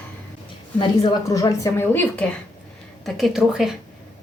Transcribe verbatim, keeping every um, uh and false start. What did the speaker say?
Нарізала кружальцями оливки, таки трохи.